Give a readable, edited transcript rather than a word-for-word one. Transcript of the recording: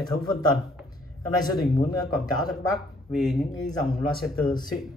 Hệ thống phân tần. Hôm nay Xuân Đỉnh muốn quảng cáo cho các bác vì những cái dòng loa center xịn.